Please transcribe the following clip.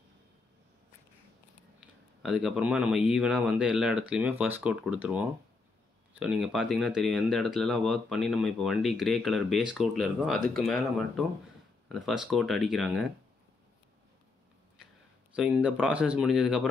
அதுக்கப்புறமா நம்ம ஈவனாக வந்து எல்லா இடத்துலையுமே ஃபர்ஸ்ட் கோட் கொடுத்துருவோம். ஸோ நீங்கள் பார்த்தீங்கன்னா தெரியும் எந்த இடத்துலலாம் ஒர்க் பண்ணி நம்ம இப்போ வண்டி grey colour base கோட்டில் இருக்கோம், அதுக்கு மேலே மட்டும் அந்த ஃபர்ஸ்ட் கோட் அடிக்கிறாங்க. ஸோ இந்த ப்ராசஸ் முடிஞ்சதுக்கப்புறம்.